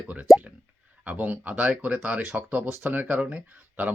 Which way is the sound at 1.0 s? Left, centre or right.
Right.